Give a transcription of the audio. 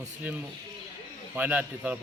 ముస్లిం minority తరపు.